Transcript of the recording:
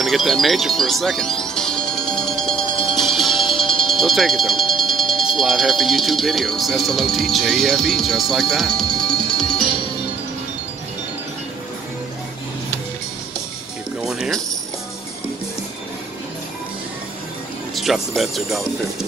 Gonna get that major for a second. We'll take it though. Slot Jefe YouTube videos, SLOTJEFE, just like that. Keep going here. Let's drop the bet to $1.50.